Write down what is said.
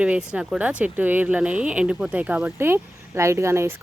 వేసినా కూడా చెట్టు వేర్లు అనేవి ఎండిపోతాయి కాబట్టి లైట్గానే.